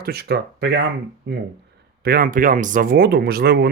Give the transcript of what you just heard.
Карточка прям, ну, прям з заводу, можливо,